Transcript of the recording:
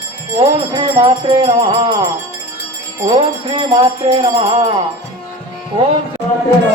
ఓం శ్రీ మాత్రే నమః. ఓం శ్రీ మాత్రే నమః. ఓం మాత్రే నమః.